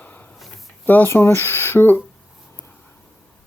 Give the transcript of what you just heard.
Daha sonra şu.